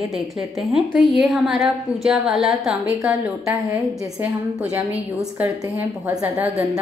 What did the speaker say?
देख लेते हैं। तो ये हमारा पूजा वाला तांबे का लोटा है जिसे हम पूजा में यूज़ करते हैं। बहुत ज़्यादा गंदा।